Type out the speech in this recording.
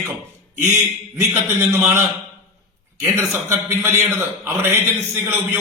ഈ നീക്കത്തിൽ നിന്നുമാണ് കേന്ദ്ര സർക്കാർ പിൻവലിയേണ്ടത്. അവരുടെ ഏജൻസികളെ.